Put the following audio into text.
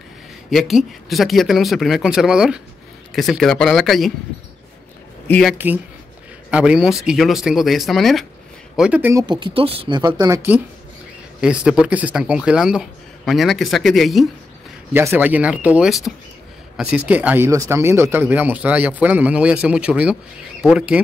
Y aquí, entonces aquí ya tenemos el primer conservador, que es el que da para la calle. Y aquí abrimos y yo los tengo de esta manera. Ahorita tengo poquitos, me faltan aquí, porque se están congelando. Mañana que saque de allí, ya se va a llenar todo esto. Así es que ahí lo están viendo. Ahorita les voy a mostrar allá afuera. Nomás no voy a hacer mucho ruido porque